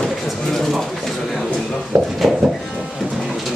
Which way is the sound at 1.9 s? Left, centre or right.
Right.